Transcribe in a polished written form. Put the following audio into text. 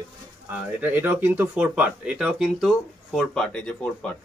আর এটাও কিন্তু 4 পার্ট, এটাও কিন্তু 4 পার্ট, এই যে 4 পার্ট।